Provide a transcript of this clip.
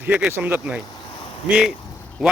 हे काही समजत नाही. मी.